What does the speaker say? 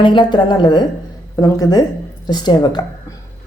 ആണെങ്കിൽ അത്ര നല്ലത്. അപ്പോൾ നമുക്കിത് റെസ്റ്റ് ചെയ്യാൻ വെക്കാം.